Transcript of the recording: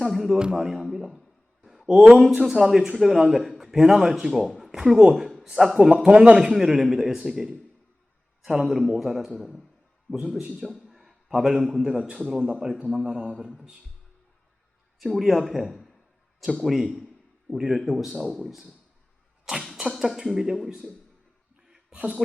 행동을 많이 합니다. 엄청 사람들이 출퇴근하는데 배낭을 지고 풀고 쌓고 막 도망가는 흉내를 냅니다. 에스겔이. 사람들은 못 알아들어요. 무슨 뜻이죠? 바벨론 군대가 쳐들어온다. 빨리 도망가라. 그런 뜻이에요. 지금 우리 앞에 적군이 우리를 에워싸우고 있어요. 착착착 준비되고 있어요. 파수꾼.